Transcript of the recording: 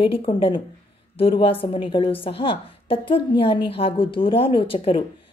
ಬೇಡಿಕೊಂಡನು. ದೂರ್ವಾಸ ಮುನಿಗಳು ಸಹ ತತ್ವಜ್ಞಾನಿ ಹಾಗೂ ದೂರಾಲೋಚಕರು.